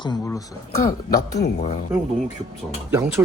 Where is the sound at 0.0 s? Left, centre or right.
Centre.